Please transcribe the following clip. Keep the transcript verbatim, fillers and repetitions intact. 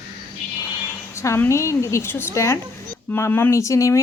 সামনেই রিক্সা স্ট্যান্ড। মাম্মাম নিচে নেমে।